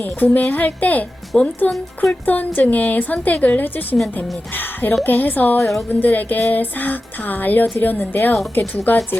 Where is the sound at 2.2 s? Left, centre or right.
Left.